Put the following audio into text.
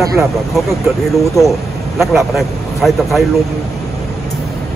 ลักหลับเขาก็เกิดให้รู้โทษลักหลับอะไรใครต่อใครลุม